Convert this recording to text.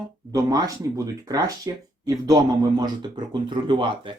Домашні будуть краще, і вдома ви можете проконтролювати.